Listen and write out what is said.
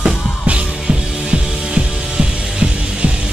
(no speech)